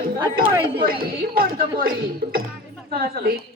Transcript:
पोरी, पोटग पोरी. चला चला.